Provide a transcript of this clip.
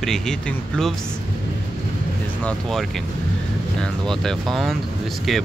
Preheating pluves is not working. And what I found, this cable.